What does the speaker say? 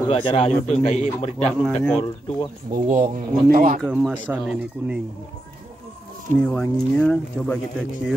Acara Warnanya kuning keemasan ini, kuning. Ini wanginya, coba kita cium.